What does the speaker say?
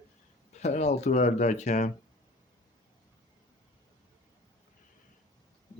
Penaltı verdi hakem.